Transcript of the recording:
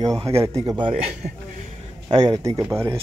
Yo, I got to think about it. I got to think about it.